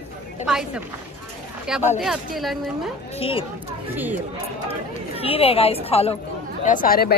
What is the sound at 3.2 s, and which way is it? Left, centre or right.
Speech, centre.